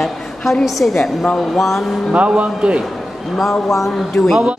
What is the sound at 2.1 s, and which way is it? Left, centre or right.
Speech, right.